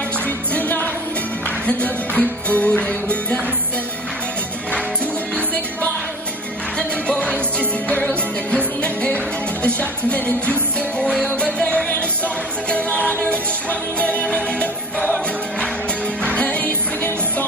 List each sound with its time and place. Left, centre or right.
0.6 s music: left
6.8 s music: left
11.3 s music: left
16.2 s music: left